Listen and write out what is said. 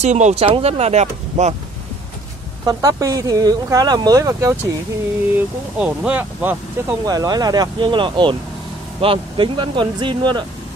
Màu trắng rất là đẹp. Vâng. Phần tapi thì cũng khá là mới và keo chỉ thì cũng ổn thôi ạ. Vâng, chứ không phải nói là đẹp nhưng là ổn. Vâng, kính vẫn còn zin luôn ạ.